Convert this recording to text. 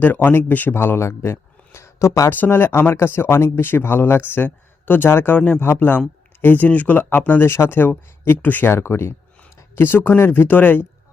অনেক বেশি ভালো লাগবে। তো পার্সোনালি আমার কাছে অনেক বেশি ভালো লাগছে, তো যার কারণে ভাবলাম এই জিনিসগুলো আপনাদের সাথেও একটু শেয়ার করি। কিছুক্ষণের ভিতরেই।